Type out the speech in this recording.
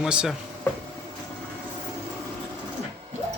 Дивимося.